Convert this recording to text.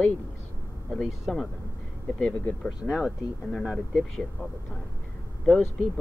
Ladies, at least some of them, if they have a good personality and they're not a dipshit all the time. Those people.